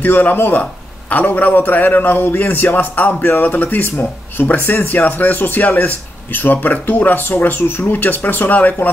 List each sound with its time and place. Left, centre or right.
0.0 s speech: left
3.9 s speech: left